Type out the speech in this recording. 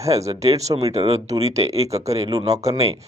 محض 150 میٹر دوری تے اک گھریلو نوکر نے۔